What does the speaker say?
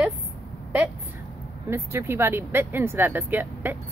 This bit, Mr. Peabody bit into that biscuit, bit.